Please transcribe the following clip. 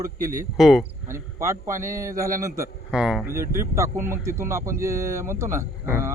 केली आणि पाट पाणी झाल्यानंतर म्हणजे ड्रीप टाकून मग तिथून आपण जे म्हणतो ना.